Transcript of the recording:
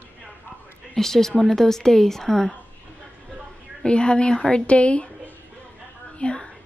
It's just one of those days, huh? Are you having a hard day? Yeah.